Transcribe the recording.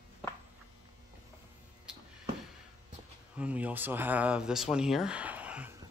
And we also have this one here.